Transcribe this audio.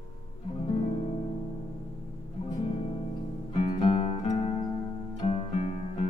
(no speech)